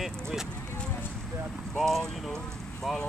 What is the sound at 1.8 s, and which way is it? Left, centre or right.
Speech, centre.